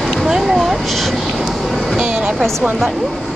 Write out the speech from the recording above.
My watch, and I press one button.